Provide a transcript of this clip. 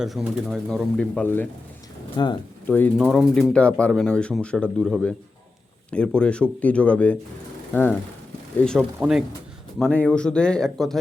সম্মুখীন হয় নরম ডিম পারলে। হ্যাঁ, তো এই নরম ডিমটা পারবে না, ওই সমস্যাটা দূর হবে। এরপরে শক্তি যোগাবে। হ্যাঁ, এইসব অনেক, মানে এই ওষুধে এক কথায়।